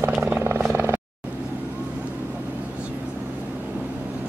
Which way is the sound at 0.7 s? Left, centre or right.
Right.